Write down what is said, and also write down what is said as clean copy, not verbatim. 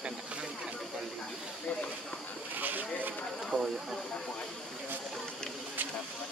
កាន់តែខ្លាំងកាន់តែគាត់លឺ។ ថយអស់។